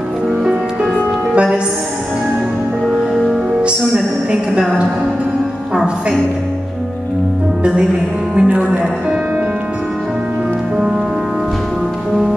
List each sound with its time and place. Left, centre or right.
1.3 s music: right
3.9 s a sound: centre
8.4 s music: centre